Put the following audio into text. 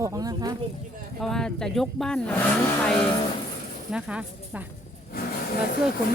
ของนะคะ เพราะว่าจะยกบ้านหลังนี้ไป นะคะไป เราช่วยขน